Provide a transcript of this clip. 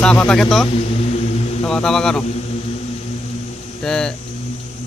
Cha pada kheto, cha pada bagano. Te.